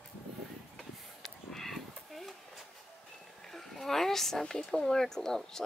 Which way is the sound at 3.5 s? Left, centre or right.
Centre.